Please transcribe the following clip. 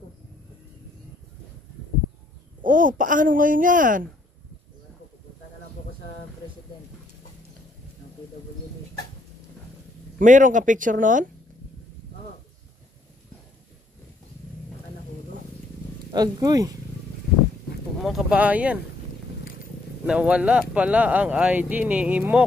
Oh, paano ngayon yan? Ewan ko, pupunta na lang po ako sa president ng PWD. Meron ka picture noon? Oo. Baka nahulog. Agoy. Mga kabayan. Nawala pala ang ID ni Imok.